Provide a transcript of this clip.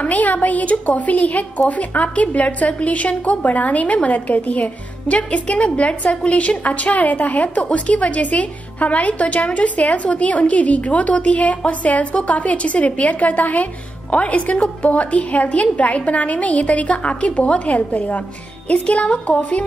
हमने यहाँ पर ये जो कॉफ़ी ली है, कॉफ़ी आपके ब्लड सर्कुलेशन को बढ़ाने में मदद करती है। जब स्किन में ब्लड सर्कुलेशन अच्छा रहता है तो उसकी वजह से हमारी त्वचा में जो सेल्स होती हैं उनकी रीग्रोथ होती है और सेल्स को काफ़ी अच्छे से रिपेयर करता है और स्किन को बहुत ही healthy and bright बनाने में ये तरीका आपकी बहुत हेल्प करेगा। इसके अलावा कॉफ़ी में